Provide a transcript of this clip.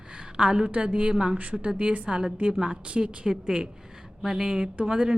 আলুটা দিয়ে, মাংসটা দিয়ে, সালাদ দিয়ে মাখিয়ে খেতে, মানে তোমাদের।